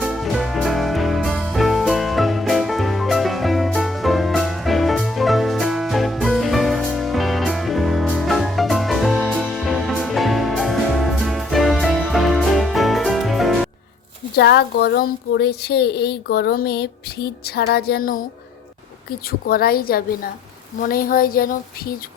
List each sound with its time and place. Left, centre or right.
0.0 s music: centre
14.3 s a woman's voice: left
19.5 s a woman's voice: left